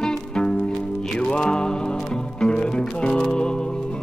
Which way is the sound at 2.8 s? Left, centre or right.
Centre.